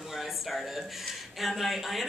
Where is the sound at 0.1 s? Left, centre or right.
Centre.